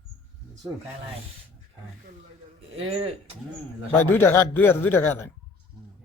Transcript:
বুঝছেন? খাই। এ। ভাই, দুইটা খাট, দুই হাতে দুইটা খায়।